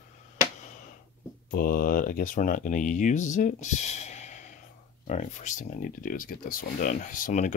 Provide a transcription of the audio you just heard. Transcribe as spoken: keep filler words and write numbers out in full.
But I guess we're not gonna use it. All right, first thing I need to do is get this one done. So I'm gonna go.